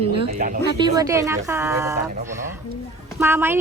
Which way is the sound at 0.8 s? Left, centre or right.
Centre.